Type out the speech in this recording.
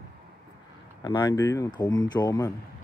អា 90 ហ្នឹងធំជាប់ហ្នឹង។